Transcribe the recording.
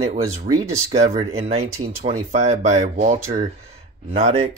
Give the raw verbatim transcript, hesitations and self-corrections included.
It was rediscovered in nineteen twenty-five by Walter Noddack.